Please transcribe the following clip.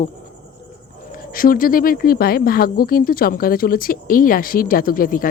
সূর্যদেবের কৃপায় ভাগ্য কিন্তু চমকাতে চলেছে এই রাশির জাতক জাতিকা।